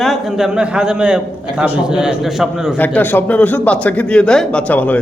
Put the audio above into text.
কিন্তু আপনার হাজামে একটা স্বপ্নের ওষুধ। একটা স্বপ্নের ওষুধ বাচ্চাকে দিয়ে দেয়, বাচ্চা ভালো হয়ে।